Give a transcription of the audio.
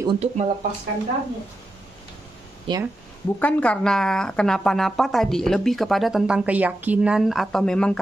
Untuk melepaskan kamu. Ya, bukan karena kenapa-napa tadi, lebih kepada tentang keyakinan atau memang.